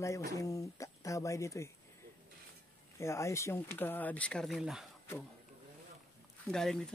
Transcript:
Malayo kasi yung tabay dito eh. Kaya ayos yung pagka-discard nila. Ito. Galing dito.